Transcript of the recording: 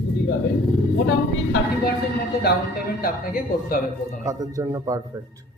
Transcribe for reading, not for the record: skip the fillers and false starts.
Scooty পাবেন। মোটামুটি 30% মতো ডাউন পেমেন্ট আপনাকে করতে হবে প্রথমে। কাদের জন্য পারফেক্ট?